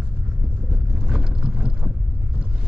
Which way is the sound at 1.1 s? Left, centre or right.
Centre.